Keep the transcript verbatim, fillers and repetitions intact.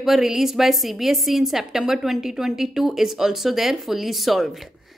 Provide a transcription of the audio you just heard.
Released by C B S E in September twenty twenty-two is also there, fully solved.